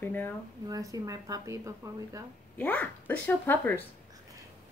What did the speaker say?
Now. You want to see my puppy before we go? Yeah, let's show puppers.